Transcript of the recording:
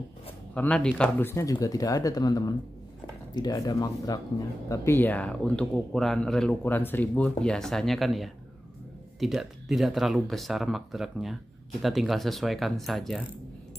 Karena di kardusnya juga tidak ada teman-teman, tidak ada magdraknya. Tapi ya untuk ukuran rel ukuran 1000 biasanya kan ya tidak terlalu besar magdraknya, kita tinggal sesuaikan saja.